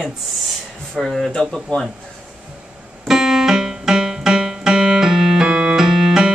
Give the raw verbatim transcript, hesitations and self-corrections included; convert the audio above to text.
For Adult Book One.